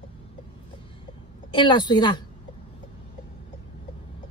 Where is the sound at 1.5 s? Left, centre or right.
Centre.